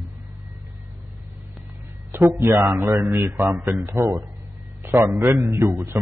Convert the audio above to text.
ทุกอย่างเลยมีความเป็นโทษ ซ่อนเร้นอยู่เส